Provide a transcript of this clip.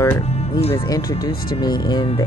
He was introduced to me in the